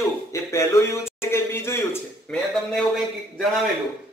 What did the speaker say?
You એ પહેલું you છે કે બીજું યુ છે? મેં તમને એવું કંઈક જણાવેલું.